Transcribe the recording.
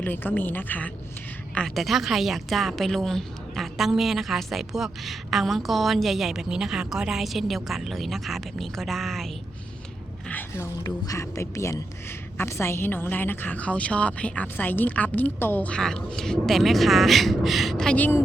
เลยก็มีนะคะ แต่ถ้าใครอยากจะไปลง ตั้งแม่นะคะ ใส่พวกอ่างมังกรใหญ่ ๆ แบบนี้นะคะ ก็ได้เช่นเดียวกันเลยนะคะ แบบนี้ก็ได้ ลองดูค่ะไปเปลี่ยน up size ให้น้องได้นะคะ เขาชอบให้ up size ยิ่ง up ยิ่งโตค่ะ แต่แม่ค้า ถ้ายิ่ง